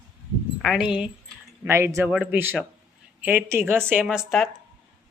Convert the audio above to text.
आणि नाईटजवळ बिशप. हे तिघं सेम असतात.